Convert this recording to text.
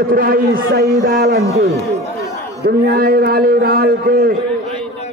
चतुराई सईद आलम की दुनिया वॉलीबॉल के।